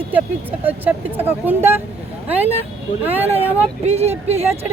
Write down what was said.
తెప్పించకుండా ఆయన ఏమో PhD.